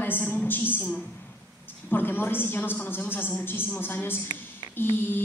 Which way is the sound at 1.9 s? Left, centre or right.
Left.